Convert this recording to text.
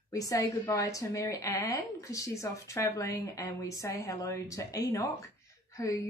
We say goodbye to Mary Ann because she's off travelling, and we say hello to Enoch, who